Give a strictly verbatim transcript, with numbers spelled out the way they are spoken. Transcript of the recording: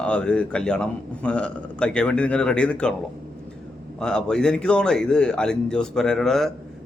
അവർ കല്യാണം കഴിക്കാൻ വേണ്ടി നിങ്ങൾ റെഡി നിൽക്കുകയാണല്ലോ. അപ്പോൾ ഇതെനിക്ക് തോന്നുന്നത് ഇത് അലിൻ ജോസ് പെരേരയുടെ.